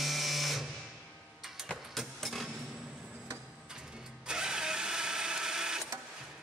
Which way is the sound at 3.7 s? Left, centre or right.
Centre.